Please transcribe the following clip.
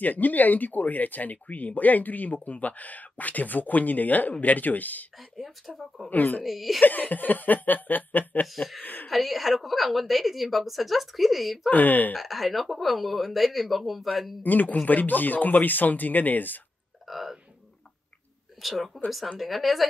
Nyine ya yindi ikorohera cyane kuririmba, ya yindi uririmba ukumva ufite vocal nyine, biraryoshye. Iyo mfite vocal gusa ni iyi. Hari ukuvuga ngo ndayiririmba gusa, just kuririmba. Hari no kuvuga ngo ndayiririmba nkumva Nyine ukumva ari byiza, ukumva bisoundinga neza. Nshobora kumva bisoundinga neza.